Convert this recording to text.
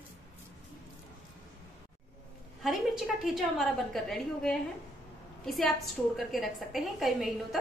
हरी मिर्ची का ठेचा हमारा बनकर रेडी हो गया है। इसे आप स्टोर करके रख सकते हैं कई महीनों तक।